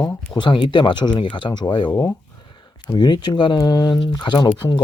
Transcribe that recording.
구상 이때 맞춰주는 게 가장 좋아요. 그럼 유닛 증가는 가장 높은 거.